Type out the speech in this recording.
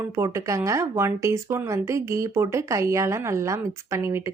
போட்டுக்கோங்க. 1 டீஸ்பூன் வந்து கீ போட்டு கையால் நல்லா மிக்ஸ் பண்ணி விட்டு.